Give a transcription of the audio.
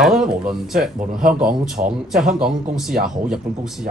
我覺得無論香港廠，即係香港公司也好，日本公司也。